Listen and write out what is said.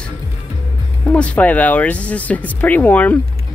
Almost 5 hours. It's pretty warm.